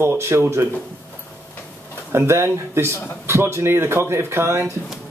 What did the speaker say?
Children. And then this progeny, the cognitive kind.